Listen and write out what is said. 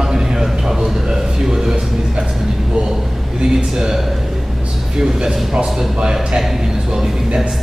Rangana Herath troubled a few of the West Indies batsmen in ball. Do you think it's a few of the batsmen prospered by attacking him as well? Do you think that's